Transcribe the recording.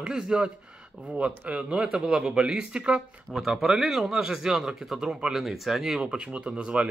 Могли сделать. Вот. Но это была бы баллистика. Вот. А параллельно у нас же сделан ракетодром Паляницы. Они его почему-то назвали.